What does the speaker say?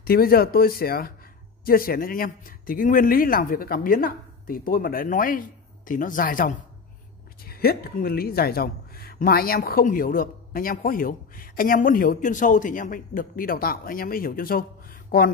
Thì bây giờ tôi sẽ chia sẻ lên cho anh em. Thì cái nguyên lý làm việc cái cảm biến á, thì tôi mà để nói thì nó dài dòng hết cái nguyên lý dài dòng mà anh em không hiểu được, anh em khó hiểu. Anh em muốn hiểu chuyên sâu thì anh em phải được đi đào tạo, anh em mới hiểu chuyên sâu. Còn.